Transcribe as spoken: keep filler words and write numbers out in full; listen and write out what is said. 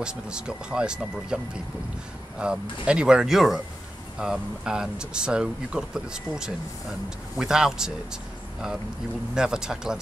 West Midlands has got the highest number of young people um, anywhere in Europe, um, and so you've got to put the sport in, and without it, um, you will never tackle.